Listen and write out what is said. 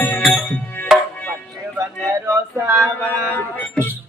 பட்டு வண்ண ரோசாவா.